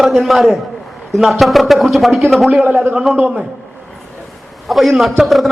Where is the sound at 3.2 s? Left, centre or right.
Right.